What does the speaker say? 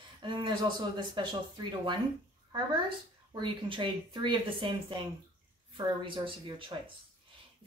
And then there's also the special 3-to-1 harbors where you can trade 3 of the same thing for a resource of your choice.